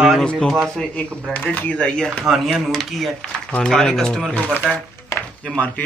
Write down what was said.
आज मेरे पास एक ब्रांडेड चीज आई है, हानिया नूर की है। सारे कस्टमर को पता है ये मार्केट।